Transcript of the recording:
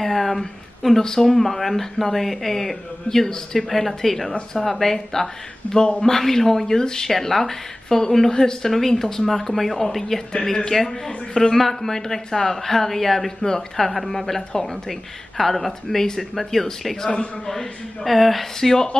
Under sommaren när det är ljus typ hela tiden. Att så här veta var man vill ha en ljuskälla. För under hösten och vintern så märker man ju av det jättemycket. För då märker man ju direkt så här, här är jävligt mörkt, här hade man velat ha någonting. Här hade det varit mysigt med ett ljus liksom. Så jag